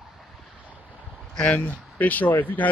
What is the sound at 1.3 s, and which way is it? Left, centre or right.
Speech, centre.